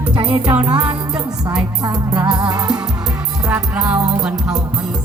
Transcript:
ใจเจ้านั้นจังสายทางรา รักเราวันเข้าพรร